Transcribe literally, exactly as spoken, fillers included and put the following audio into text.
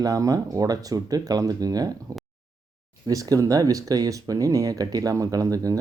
இல்லாமல் உடச்சி விட்டு கலந்துக்குங்க. விஸ்க் இருந்தால் விஸ்கை யூஸ் பண்ணி நீங்கள் கட்டி இல்லாமல் கலந்துக்குங்க.